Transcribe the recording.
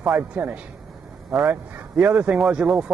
510-ish. All right. The other thing was your little